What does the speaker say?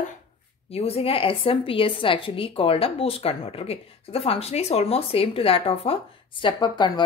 Using a SMPS is actually called a boost converter. Okay, so the function is almost same to that of a step up converter.